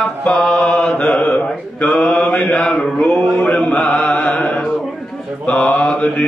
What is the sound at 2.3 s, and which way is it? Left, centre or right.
Mantra, left.